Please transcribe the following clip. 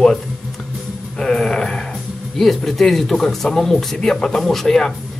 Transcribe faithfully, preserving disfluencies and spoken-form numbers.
Вот. Есть претензии только к самому к себе, потому что я